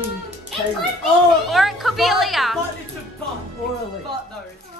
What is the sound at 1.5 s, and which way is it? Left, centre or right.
A woman's voice, centre.